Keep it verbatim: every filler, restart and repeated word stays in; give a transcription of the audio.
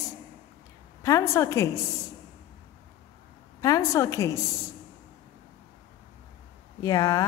Pencil case. Pencil case. Ya.